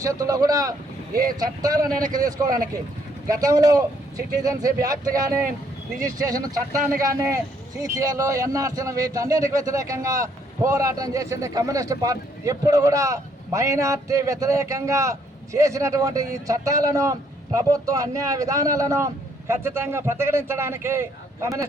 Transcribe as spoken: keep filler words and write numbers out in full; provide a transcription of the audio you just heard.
భవిష్యత్తులో కూడా ఏ చట్టాలను వెనక్కి తీసుకోవడానికి గతంలో సిటిజన్షిప్ యాక్ట్ కానీ, రిజిస్ట్రేషన్ చట్టాన్ని కానీ, సీసీఏలో, ఎన్ఆర్సీను వీటన్నిటికి వ్యతిరేకంగా పోరాటం చేసింది కమ్యూనిస్ట్ పార్టీ. ఎప్పుడు కూడా మైనార్టీ వ్యతిరేకంగా చేసినటువంటి ఈ చట్టాలను, ప్రభుత్వ అన్యాయ విధానాలను ఖచ్చితంగా ప్రతిఘటించడానికి కమ్యూనిస్ట్.